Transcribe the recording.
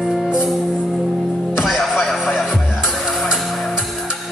Fire, fire, fire, fire.